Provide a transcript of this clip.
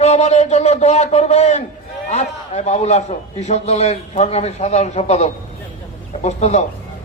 রহমানের জন্য দোয়া করবেন। আজ বাবুল আসো, কৃষক দলের সংগ্রামী সাধারণ সম্পাদক, বসতে দাও।